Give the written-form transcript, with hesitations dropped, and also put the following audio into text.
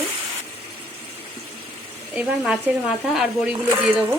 এবার মাছের মাথা আর বড়িগুলো দিয়ে দেবো।